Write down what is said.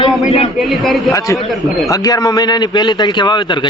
મહિનાની પહેલી તારીખે. અચ્છા, 11મા મહિનાની પહેલી તારીખે વાવેતર.